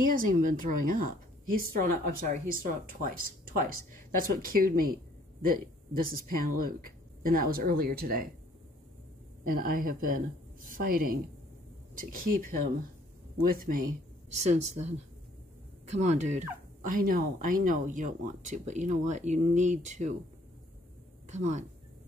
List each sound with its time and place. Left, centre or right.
0.1 s speech: right
9.4 s speech: right
14.3 s speech: right
21.3 s speech: right